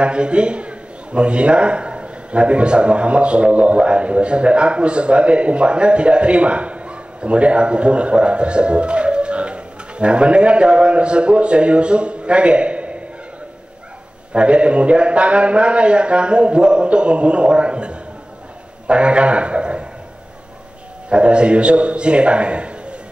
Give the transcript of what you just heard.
Menyakiti, menghina Nabi besar Muhammad Shallallahu Alaihi Wasallam, dan aku sebagai umatnya tidak terima. Kemudian aku bunuh orang tersebut. Nah, mendengar jawaban tersebut, Syekh Yusuf kaget. Kaget, kemudian tangan mana yang kamu buat untuk membunuh orang ini? Tangan kanan, katanya. Kata Syekh Yusuf, sini tangannya.